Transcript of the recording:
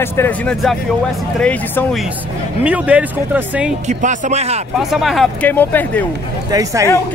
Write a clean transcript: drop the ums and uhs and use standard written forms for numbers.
Teresina desafiou o S3 de São Luís. 1000 deles contra 100. Que passa mais rápido. Passa mais rápido, queimou, perdeu. É isso aí. É o